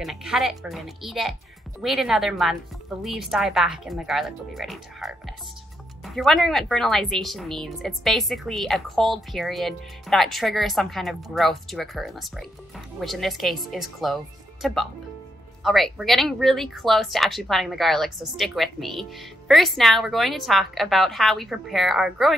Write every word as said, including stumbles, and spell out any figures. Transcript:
Gonna cut it, we're gonna eat it, wait another month, the leaves die back and the garlic will be ready to harvest. If you're wondering what vernalization means, it's basically a cold period that triggers some kind of growth to occur in the spring, which in this case is clove to bulb. All right, we're getting really close to actually planting the garlic, so stick with me. First now, we're going to talk about how we prepare our growing